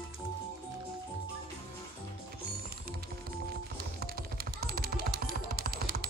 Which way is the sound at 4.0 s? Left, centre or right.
Right.